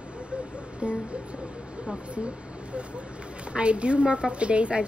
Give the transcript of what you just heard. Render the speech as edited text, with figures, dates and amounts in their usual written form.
There, so y'all can see. I do mark off the days I've